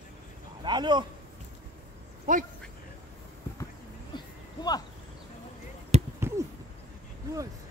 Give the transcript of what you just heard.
Caralho! Vai! Uma! Duas!